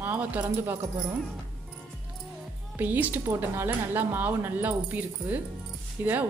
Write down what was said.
மாவை திறந்து பார்க்க போகிறோம். இப்போ ஈஸ்ட் போட்டனால நல்லா மாவு நல்லா உப்பி இருக்குது. இதை